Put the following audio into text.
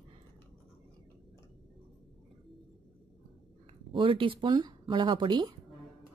1 teaspoon மிளகாய் பொடி.